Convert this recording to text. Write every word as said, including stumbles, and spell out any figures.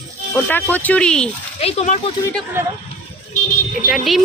ওটা কচুরি। এই তোমার কচুরিটা খুলে দাও। এটা ডিম।